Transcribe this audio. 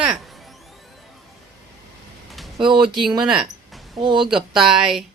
เฮ้ยโอจริงมันอ่ะ โอ้เกือบตาย